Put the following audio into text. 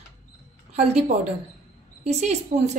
हल्दी पाउडर। इसी स्पून से।